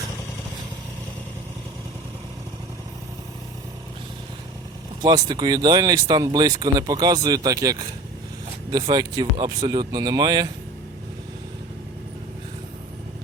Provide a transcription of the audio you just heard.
По пластику ідеальний стан, близько не показую, так як дефектів абсолютно немає.